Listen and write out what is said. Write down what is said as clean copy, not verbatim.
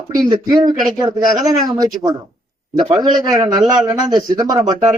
அப்படி இந்த தீர்வு கிடைக்கிறதுக்காக தான் நாங்கள் முயற்சி பண்றோம். இந்த பல்கலைக்கழகம் நல்லா இல்லைன்னா இந்த சிதம்பரம் வட்டாரம்.